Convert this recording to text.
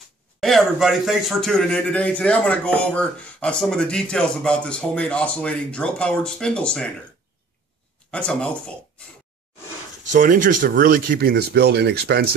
Hey everybody, thanks for tuning in today. Today I'm going to go over some of the details about this homemade oscillating drill-powered spindle sander. That's a mouthful. So in interest of really keeping this build inexpensive,